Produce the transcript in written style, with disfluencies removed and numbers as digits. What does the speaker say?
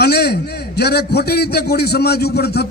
અને જ્યારે ખોટી રીતે કોળી સમાજ ઉપર થતું.